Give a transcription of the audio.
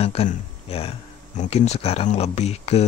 Ya, mungkin sekarang lebih ke